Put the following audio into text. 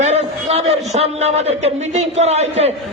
Press ক্লাবের সামনে আমাদেরকে মিটিং করা হয়েছে।